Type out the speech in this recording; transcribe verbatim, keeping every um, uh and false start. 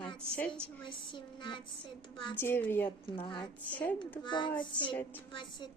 Восемнадцать, двадцать, дев'ятнадцять, двадцять. Двадцать.